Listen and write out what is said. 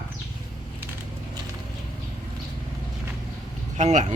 ข้างหลัง